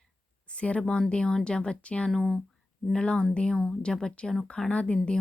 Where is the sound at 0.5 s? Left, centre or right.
Left.